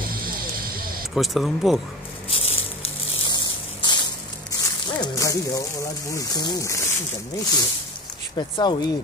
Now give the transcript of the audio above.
Spostati un poco. Ma io mi pare che l'arbulicchiu, invece spezzau.